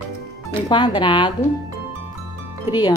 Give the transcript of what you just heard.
Um quadrado, triângulo.